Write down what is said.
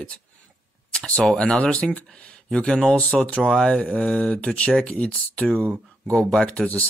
So another thing, you can also try to check it's to go back to the